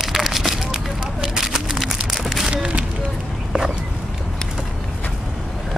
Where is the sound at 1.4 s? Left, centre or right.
Centre.